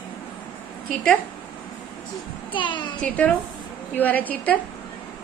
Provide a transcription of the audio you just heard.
Cheater? Cheater हो? You are a cheater.